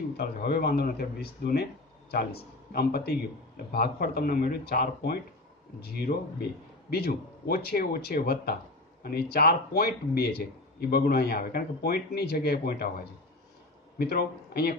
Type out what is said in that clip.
ઉતારો છો. હવે વાંધો નથી, 20 દુને 40, કામ પતી ગયું. એટલે ભાગફળ તમને મળ્યું 4.02. બીજું ઓછે ઓછે વત્તા, અને એ 4.2 છે, એ બગડો અહીંયા આવે, કારણ કે પોઈન્ટની જગ્યાએ પોઈન્ટ આવવા છે. મિત્રો, અહીંયા.